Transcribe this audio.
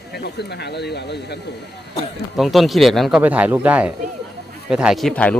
ให้เขาขึ้นมาหาเราดีกว่าเราอยู่ชั้นสูง ตรงต้นขี้เหล็กนั้นก็ไปถ่ายรูปได้ ไปถ่ายคลิปถ่ายรูป